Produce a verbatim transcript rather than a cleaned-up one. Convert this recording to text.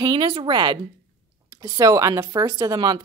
Paint is red. So on the first of the month,